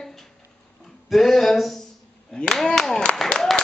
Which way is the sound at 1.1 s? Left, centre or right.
Centre.